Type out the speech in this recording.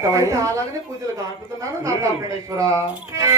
అయితే అలాగనే పూజలు కాపుతున్నాను నా ప్రాణేశ్వర.